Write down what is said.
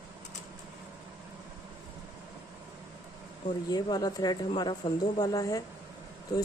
और ये वाला थ्रेड हमारा फंदों वाला है, तो।